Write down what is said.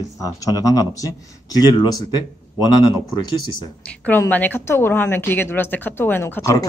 다 전혀 상관없이 길게 눌렀을 때 원하는 어플을 킬 수 있어요. 그럼 만약 카톡으로 하면 길게 눌렀을 때 카톡으로 해놓으면 카톡으로. 바로.